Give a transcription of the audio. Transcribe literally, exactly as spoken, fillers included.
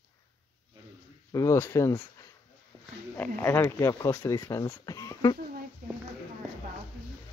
Look at those fins. I, I gotta get up close to these fins. This is my favorite part about these.